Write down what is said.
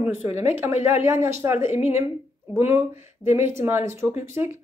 Bunu söylemek ama ilerleyen yaşlarda eminim bunu deme ihtimaliniz çok yüksek.